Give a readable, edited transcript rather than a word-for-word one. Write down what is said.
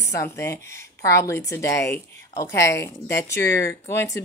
Something probably today, okay, that you're going to